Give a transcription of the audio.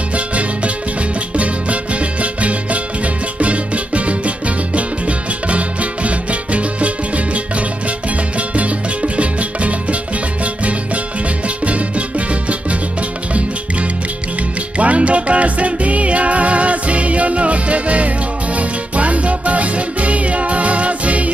Cuando pase el día, si yo no te veo, cuando pase el día, si